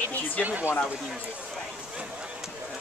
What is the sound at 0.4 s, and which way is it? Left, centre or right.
Speech, right.